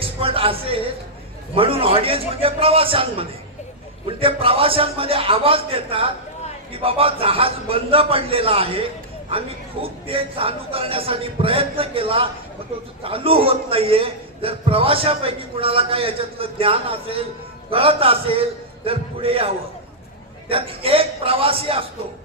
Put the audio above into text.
Expert असेल म्हणून audience म्हणजे प्रवाशांमध्ये, पण ते प्रवाशांमध्ये आवाज देतात की बाबा, जहाज बंद पडलेला आहे, आम्ही खूप ते चालू करण्यासाठी प्रयत्न केला पण तो चालू होत नाहीये. जर प्रवाशापैकी कुणाला काही याच्यातलं ज्ञान असेल, कळत असेल तर पुढे यावं. त्यात एक प्रवासी असतो.